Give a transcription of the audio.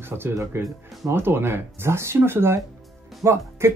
撮影だけ。まあ、あとはね、雑誌の取材は結